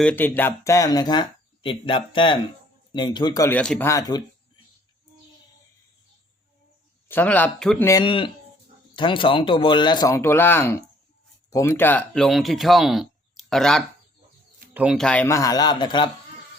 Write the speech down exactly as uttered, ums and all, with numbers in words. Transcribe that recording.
คือติดดับแต้มนะครับติดดับแต้มหนึ่งชุดก็เหลือสิบห้าชุด สำหรับชุดเน้น ทั้งสองตัวบนและสองตัวล่าง ผมจะลงที่ช่อง รัฐ ธงชัยมหาลาภนะครับ